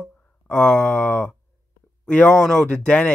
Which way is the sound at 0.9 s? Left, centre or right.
Left.